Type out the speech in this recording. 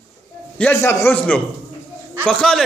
يذهب حزنه. فقال.